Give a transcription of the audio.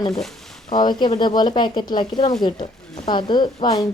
കോവയ്ക്ക ഇതേപോലെ പാക്കറ്റിലാക്കിയിട്ട് നമുക്ക് കിട്ടും. അപ്പോൾ അത് വാങ്ങി.